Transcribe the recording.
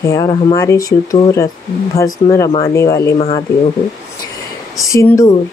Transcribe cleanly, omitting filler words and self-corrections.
है और हमारे शिव तो भस्म रमाने वाले महादेव हैं। सिंदूर।